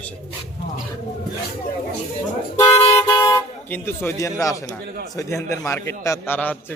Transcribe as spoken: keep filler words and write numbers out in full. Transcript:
কিন্তু সৌদিয়ানরা আসে না। সৌদিয়ানদের মার্কেটটা তারা হচ্ছে।